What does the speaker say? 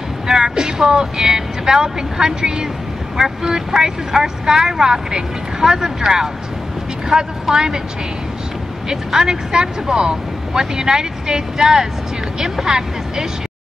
There are people in developing countries where food prices are skyrocketing because of drought, because of climate change. It's unacceptable what the United States does to impact this issue.